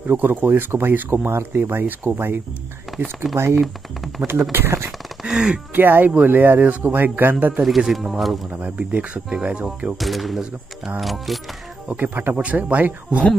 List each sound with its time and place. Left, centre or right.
0.0 s speech: right
2.9 s speech: centre
3.3 s speech: right
3.6 s speech: centre
4.5 s speech: right
5.2 s speech: centre
5.8 s speech: right
7.6 s speech: centre
8.6 s speech: right
9.9 s speech: centre
12.0 s speech: right